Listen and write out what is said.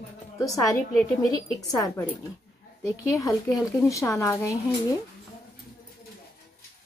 तो सारी प्लेटें मेरी एक साथ बढ़ेगी। देखिए हल्के हल्के निशान आ गए हैं ये।